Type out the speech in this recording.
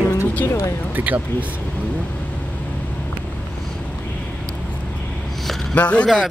Niquer l'oreille, hein. Tes caprices. Mais arrête.